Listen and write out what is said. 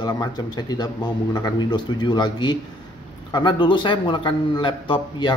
Macam. Saya tidak mau menggunakan Windows 7 lagi karena dulu saya menggunakan laptop yang